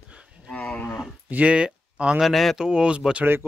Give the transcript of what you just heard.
ये आंगन है तो वो उस बछड़े को।